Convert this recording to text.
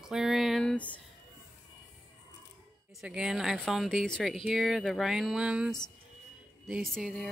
Clearance. Again, I found these right here, the Ryan ones. They say they